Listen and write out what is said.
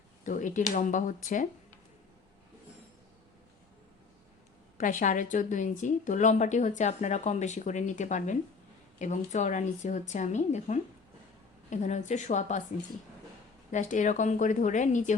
তো এটির লম্বা হচ্ছে প্রায় 14.5 ইঞ্চি। তো লম্বাটি হচ্ছে আপনারা কম বেশি করে নিতে পারবেন। এবং চওড়া নিচে হচ্ছে আমি দেখুন এখানে হচ্ছে 5.25 ইঞ্চি। জাস্ট এরকম করে ধরে নিচে।